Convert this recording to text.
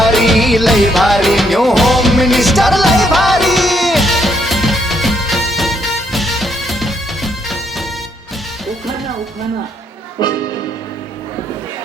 लय भारी, new home minister लय भारी. उखाना, उखाना.